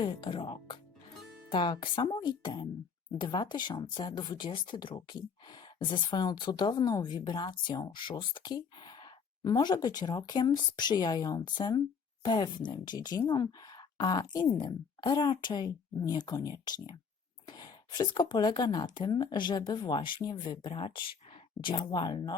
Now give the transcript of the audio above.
Rok. Tak samo i ten, 2022, ze swoją cudowną wibracją szóstki, może być rokiem sprzyjającym pewnym dziedzinom, a innym raczej niekoniecznie. Wszystko polega na tym, żeby właśnie wybrać działalność.